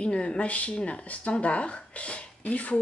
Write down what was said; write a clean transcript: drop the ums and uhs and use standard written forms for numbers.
Une machine standard, il faut